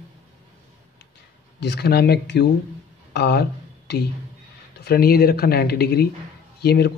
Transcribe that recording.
जिसका नाम है QRT। तो फ्रेंड ये दे रखा 90 डिग्री, ये मेरे को।